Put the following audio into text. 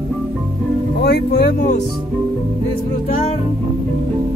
Hoy podemos disfrutar.